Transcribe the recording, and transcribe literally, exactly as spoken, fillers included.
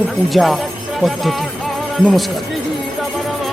পূজা পদ্ধতি। নমস্কার।